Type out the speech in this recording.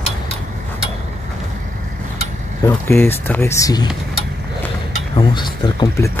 Creo que esta vez sí vamos a estar completamente.